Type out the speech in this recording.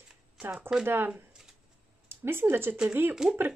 Tako da, mislim da ćete vi,